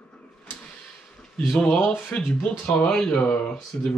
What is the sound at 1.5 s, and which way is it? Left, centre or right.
Speech, centre.